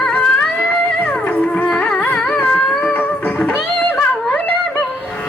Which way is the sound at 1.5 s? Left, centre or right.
Left.